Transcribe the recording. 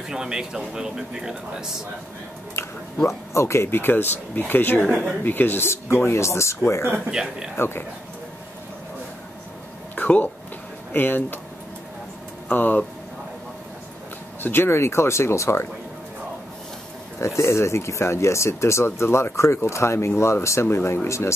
You can only make it a little bit bigger than this. Okay, because it's going as the square. Yeah. Okay. Cool. And so generating color signals hard, as I think you found. Yes, there's a lot of critical timing, a lot of assembly language.